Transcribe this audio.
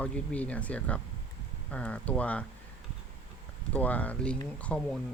USB เนี่ยเสียบกับ ตัวลิงก์ข้อมูล